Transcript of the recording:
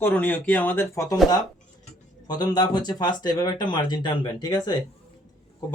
করণীয় কি আমাদের প্রথম ধাপ হচ্ছে ফার্স্ট এভাবে একটা মার্জিন টানবেন, ঠিক আছে? খুব।